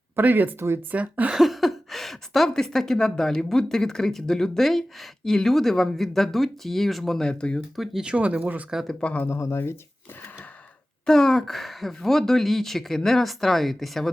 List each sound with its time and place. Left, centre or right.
0.2 s speech: right
1.4 s a sound: centre
2.5 s speech: centre
7.3 s speech: centre
8.0 s speech: right
9.0 s speech: left
9.2 s speech: left
11.0 s speech: centre